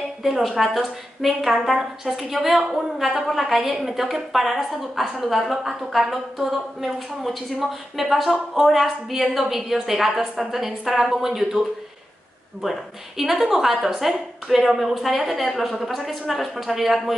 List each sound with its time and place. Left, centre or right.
0.2 s a woman's voice: centre
13.2 s a woman's voice: centre
14.0 s a woman's voice: centre